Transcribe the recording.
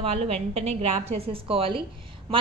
వాళ్ళు వెంటనే గ్రాబ్ చేసేసుకోవాలి.